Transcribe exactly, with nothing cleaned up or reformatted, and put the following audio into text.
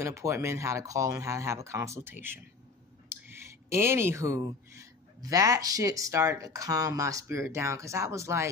An appointment, how to call, and how to have a consultation. Anywho, that shit started to calm my spirit down because I was like,